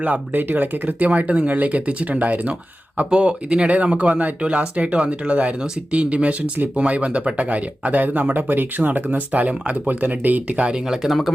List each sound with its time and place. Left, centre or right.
0.0 s speech: right
0.9 s speech: right
3.1 s speech: right
10.8 s speech: centre